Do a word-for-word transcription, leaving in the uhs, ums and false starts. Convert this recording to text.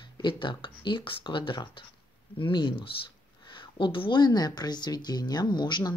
Итак, х квадрат минус. Удвоенное произведение можно